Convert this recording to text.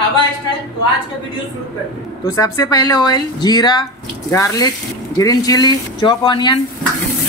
Dhaba style. तो आज का वीडियो शुरू करते हैं। तो सबसे पहले ऑयल, जीरा, garlic, green chilli, chop onion.